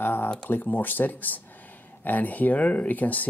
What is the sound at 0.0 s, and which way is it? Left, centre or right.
Speech, left.